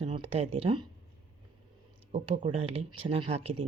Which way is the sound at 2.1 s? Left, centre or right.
Right.